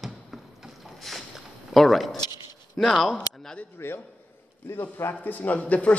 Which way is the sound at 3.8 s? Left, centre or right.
Left.